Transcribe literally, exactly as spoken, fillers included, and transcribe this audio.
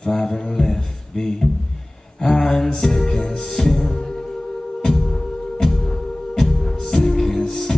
I've been left behind, second skin, second skin.